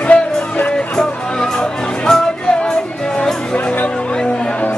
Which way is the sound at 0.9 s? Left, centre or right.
Centre.